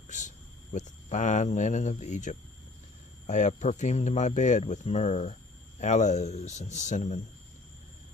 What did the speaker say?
With fine linen of Egypt. I have perfumed my bed with myrrh, aloes, and cinnamon.